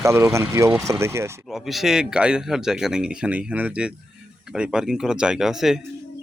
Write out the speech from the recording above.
কালোর ওখানে কি অবস্থা দেখে আসি। অফিসে গাড়ি রাখার জায়গা নেই এখানে। এখানে যে গাড়ি পার্কিং করার জায়গা আছে।